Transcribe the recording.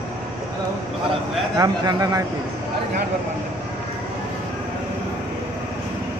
हम ठंडा नहीं पी। अरे झाड़ भर।